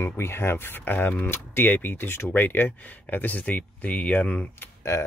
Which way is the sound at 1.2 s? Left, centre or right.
Left.